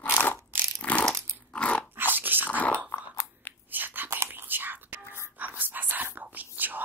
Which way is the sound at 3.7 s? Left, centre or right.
Right.